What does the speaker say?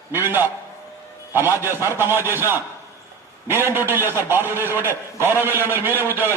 మీ మీద తమాషా చేస్తారు. తమాషా చేసినా మీరేం డ్యూటీలు చేస్తారు? భారతదేశం అంటే గౌరవం లేని మీరే ఉద్యోగాలు.